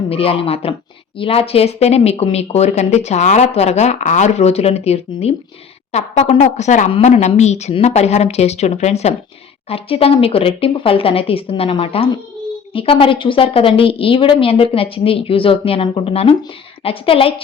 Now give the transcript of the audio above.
మిరియాలని మాత్రం. ఇలా చేస్తేనే మీకు మీ కోరిక అనేది చాలా త్వరగా 6 రోజుల్లోనే తీరుతుంది. తప్పకుండా ఒక్కసారి అమ్మను నమ్మి ఈ చిన్న పరిహారం చేసి చూడండి ఫ్రెండ్స్. ఖచ్చితంగా మీకు రెట్టింపు ఫలితాన్ని అయితే ఇస్తుందన్నమాట. ఇక మరి చూసారు కదండి, ఈ వీడియో మీ అందరికీ నచ్చింది, యూజ్ అవుతుంది అని అనుకుంటున్నాను. నచ్చితే లైక్.